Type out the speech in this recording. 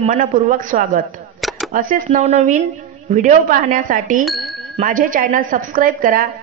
मनपूर्वक स्वागत. असेच नवनवीन व्हिडिओ पाहण्यासाठी माझे चॅनल सबस्क्राईब करा.